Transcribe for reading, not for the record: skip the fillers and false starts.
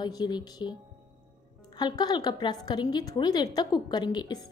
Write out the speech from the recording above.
ये देखिए, हल्का हल्का प्रेस करेंगे, थोड़ी देर तक कुक करेंगे। इस।